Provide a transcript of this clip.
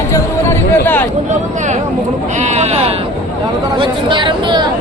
వచ్చిందారండి.